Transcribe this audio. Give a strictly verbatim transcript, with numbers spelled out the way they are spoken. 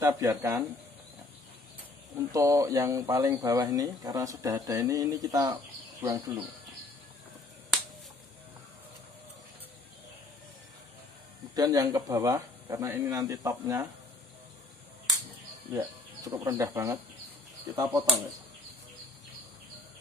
Kita biarkan. Untuk yang paling bawah ini, karena sudah ada ini, ini kita buang dulu. Kemudian yang ke bawah, karena ini nanti topnya ya cukup rendah banget, kita potong guys.